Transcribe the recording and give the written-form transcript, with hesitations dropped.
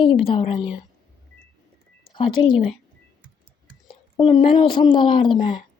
Gibi davranıyor. Katil gibi. Oğlum ben olsam dalardım he.